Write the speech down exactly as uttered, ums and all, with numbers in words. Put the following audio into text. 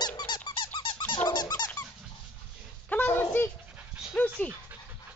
Come on, Lucy. Lucy.